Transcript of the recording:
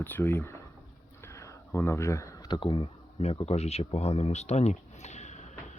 Цієї. Вона вже в такому, м'яко кажучи, поганому стані.